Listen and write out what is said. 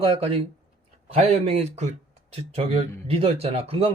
가야까지 가야 연맹의 그 저기 리더였잖아. 금강.